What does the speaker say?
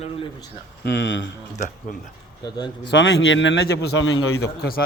లేపించిన. దా, ఉందా. స్వామి, ఇంక ఎన్నెన్నా చెప్పు స్వామి, ఇంకో ఇది ఒక్కసారి.